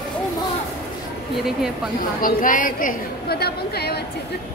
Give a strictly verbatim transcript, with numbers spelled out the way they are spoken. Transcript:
ये देखिए पंखा। पंखा है के? બધા પંખા એવા જ છે।